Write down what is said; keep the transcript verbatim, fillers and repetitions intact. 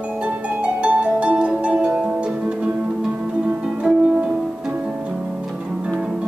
(no speech)